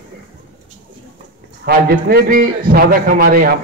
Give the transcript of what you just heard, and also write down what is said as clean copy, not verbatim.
हाँ, जितने भी साधक हमारे यहाँ।